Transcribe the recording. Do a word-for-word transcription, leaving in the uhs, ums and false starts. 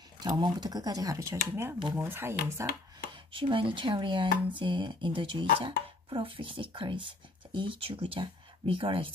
자, among부터 끝까지 가르쳐주면 뭐뭐 사이에서 humanitarians 인도주의자, profit seekers 이익 추구자, legal.